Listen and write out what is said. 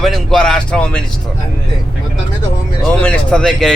ఇంకో రాష్ట్రం home minister. అంతే, మొత్తం మీద home home minister దగ్గర.